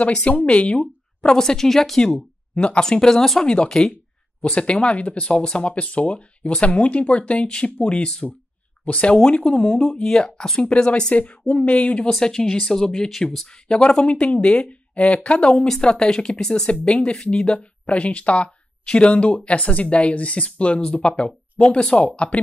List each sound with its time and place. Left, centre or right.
0.0 s speech: left; by 2.1 s centre
2.5 s speech: left
4.4 s speech: left
9.8 s speech: centre; by 12.1 s left
12.1 s speech: centre